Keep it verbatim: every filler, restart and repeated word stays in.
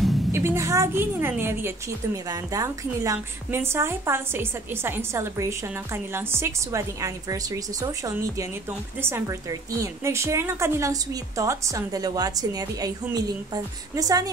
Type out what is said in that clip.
Ibinahagi ni Neri at Chito Miranda ang kanilang mensahe para sa isa't isa in celebration ng kanilang sixth wedding anniversary sa social media nitong December thirteen. Nag-share ng kanilang sweet thoughts ang dalawa at si Neri ay humiling pa na sana.